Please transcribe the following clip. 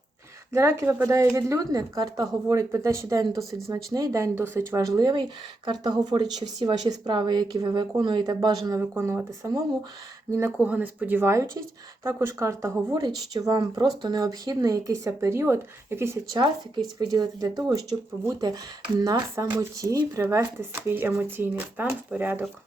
Для раків випадає відлюдник. Карта говорить про те, що день досить значний, день досить важливий. Карта говорить, що всі ваші справи, які ви виконуєте, бажано виконувати самому, ні на кого не сподіваючись. Також карта говорить, що вам просто необхідний якийсь період, якийсь час, якийсь виділити для того, щоб побути на самоті і привести свій емоційний стан в порядок.